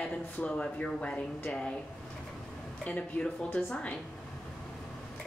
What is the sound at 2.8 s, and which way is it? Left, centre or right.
Speech, left.